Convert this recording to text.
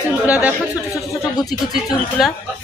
চুলগুলা দেখো, ছোট ছোট ছোট গুচি গুচি চুলগুলা।